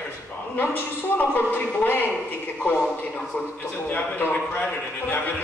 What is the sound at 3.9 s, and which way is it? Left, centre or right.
Speech, left.